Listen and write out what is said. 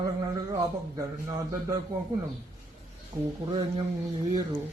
Lang na nag-apak dyan, nadada ko ako nagkukuren yung hero.